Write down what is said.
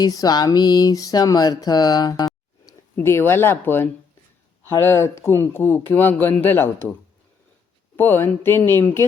स्वामी समर्थ. देवाला आपण हळद, कुंकू किंवा गंध लावतो, पण ते नेमके.